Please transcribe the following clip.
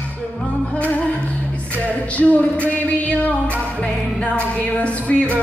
Around her, he said, Julie, baby, you're my flame. Now give us fever.